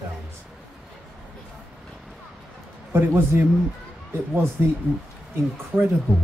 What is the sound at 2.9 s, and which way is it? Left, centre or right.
Speech, right.